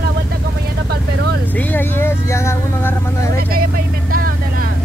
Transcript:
La vuelta como yendo para el Perol. Sí, ahí es, ya uno agarra mano derecha. Una calle pavimentada donde la...